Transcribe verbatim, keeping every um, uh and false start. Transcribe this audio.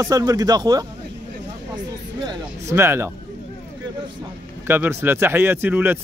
المرقد أخويا؟ سمعنا كابر سلا. تحياتي لولاد.